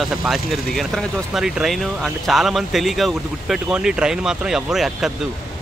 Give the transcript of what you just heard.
అసలు ప్యాసింజర్ దిగాను. చూస్తున్నారు ఈ ట్రైన్. అండ్ చాలా మంది తెలియక గుర్తుపెట్టుకోండి, ఈ ట్రైన్ మాత్రం ఎవరు ఎక్కద్దు.